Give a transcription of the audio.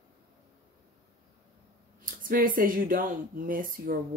Spirit says you don't miss your